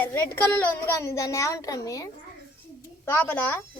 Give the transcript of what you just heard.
Red కలర్లో ఉంది కానీ దాన్ని ఏమంటారు లోపల?